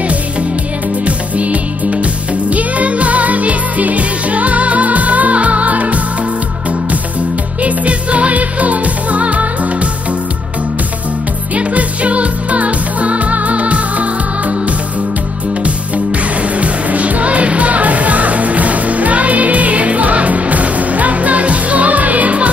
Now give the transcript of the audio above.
Нет любви, ненависти жар и седой туман, светлых чувств обман. Ночной парад, край Иван, как ночной.